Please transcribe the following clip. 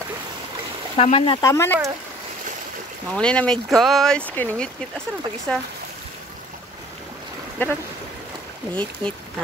Tama na, tama na. Manguli na may guys. Kay nangit-ngit. Asa na tag isa? Dara. Ngit-ngit.